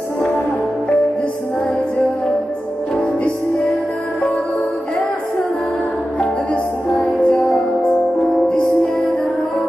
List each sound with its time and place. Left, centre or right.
6.1 s music: centre